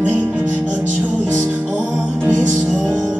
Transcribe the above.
Make a choice on this.